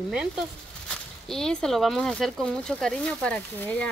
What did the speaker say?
Alimentos. Y se lo vamos a hacer con mucho cariño para que ella